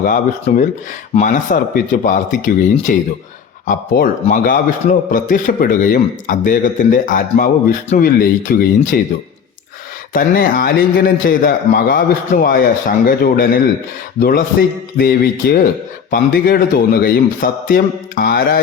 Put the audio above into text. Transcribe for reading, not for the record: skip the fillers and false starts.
മഹാവിഷ്ണുവിൽ മനസ്സർപ്പിച്ച് പ്രാർത്ഥിക്കുകയും ചെയ്തു. അപ്പോൾ മഹാവിഷ്ണു പ്രത്യക്ഷപ്പെടുകയും അദ്ദേഹത്തിന്റെ ആത്മാവ് വിഷ്ണുവിൽ ലയിക്കുകയും ചെയ്തു. തന്നെ ആലിംഗനം ചെയ്ത മഹാവിഷ്ണുവായ ശംഖചൂഡനിൽ തുളസി ദേവിക്ക് പന്തികേട് തോന്നുകയും സത്യം.